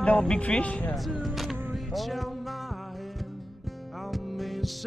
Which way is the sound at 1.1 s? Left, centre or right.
Centre.